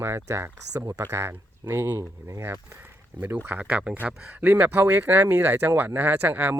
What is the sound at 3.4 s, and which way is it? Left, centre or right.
Speech, centre.